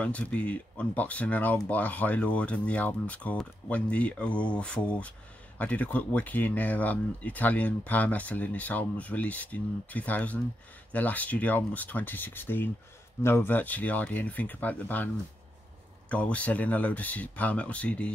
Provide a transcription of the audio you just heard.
Going to be unboxing an album by Highlord, and the album's called When the Aurora Falls. I did a quick wiki in their Italian power metal, and this album was released in 2000. Their last studio album was 2016. Know virtually hardly anything about the band. Guy was selling a load of power metal CDs.